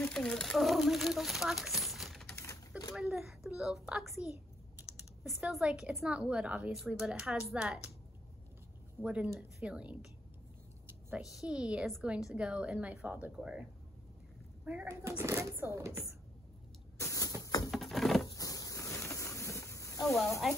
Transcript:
Thing with, oh, my little fox. Look at my little foxy. This feels like, it's not wood, obviously, but it has that wooden feeling. But he is going to go in my fall decor. Where are those pencils? Oh well, I